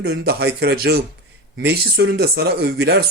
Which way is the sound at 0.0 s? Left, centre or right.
Right.